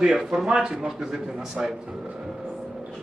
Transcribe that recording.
PDF форматі, можете зайти на сайт.